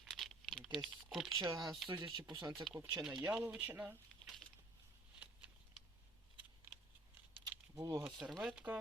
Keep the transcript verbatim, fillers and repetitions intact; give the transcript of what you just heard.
Якесь копчена, судячи по сонцю, копчена яловичина. Волога серветка.